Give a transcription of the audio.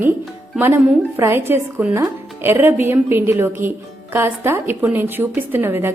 మనము ఫ్రై చేసుకున్న ఎర్ర బియ్యం పిండిలోకి కాస్త ఇప్పుడు నేను చూపిస్తున్న విధంగా.